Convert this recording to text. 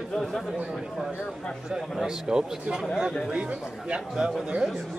Nice scopes. Yeah, that one there.